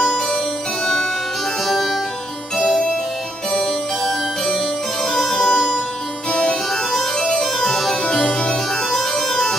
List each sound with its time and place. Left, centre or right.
1.7 s harpsichord: centre
3.5 s music: centre
6.3 s harpsichord: left
7.2 s music: centre
8.3 s organ: left
9.1 s music: centre